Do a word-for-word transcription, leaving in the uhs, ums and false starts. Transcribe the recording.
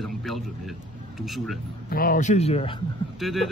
常标准的读书人。哦，谢谢。对对对。